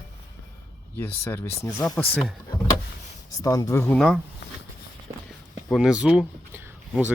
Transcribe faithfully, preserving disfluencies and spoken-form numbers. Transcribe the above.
Є сервісні записи. Стан двигуна. Понизу. Музика.